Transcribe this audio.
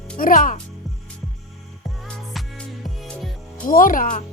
Ра. Гора.